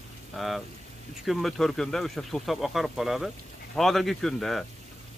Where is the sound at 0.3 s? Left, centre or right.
Centre.